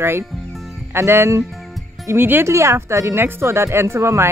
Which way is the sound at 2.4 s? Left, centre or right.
Right.